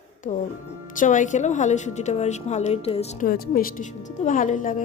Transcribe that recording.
তো সবাই খেলো, ভালো সুজিটা বেশ ভালোই টেস্ট হয়েছে, মিষ্টি সুজি তো ভালোই লাগে।